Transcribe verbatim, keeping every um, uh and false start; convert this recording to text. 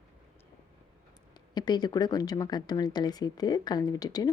இப்போ இது கூட கொஞ்சமாக கொத்தமல்லி தழை சேர்த்து கலந்து விட்டுட்டு.